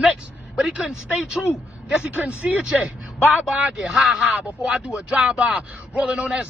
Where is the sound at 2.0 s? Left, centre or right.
Right; by 4.4 s centre.